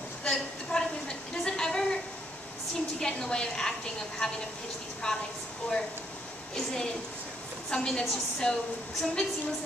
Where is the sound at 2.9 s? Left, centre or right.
Centre.